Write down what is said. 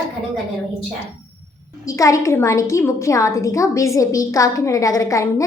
ఘనంగా నిర్వహించారు. ఈ కార్యక్రమానికి ముఖ్య అతిథిగా బీజేపీ కాకినాడ నగర కన్వీనర్.